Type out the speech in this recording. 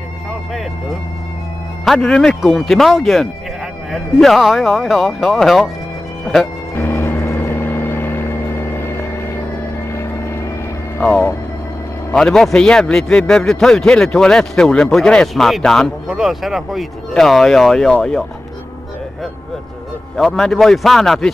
Snart vet du. Hade du mycket ont i magen? Ja. Ja, det var för jävligt. Vi behövde ta ut hela toalettstolen på gräsmattan. Ja, få loss hela skiten. Ja. Ja, men det var ju fan att vi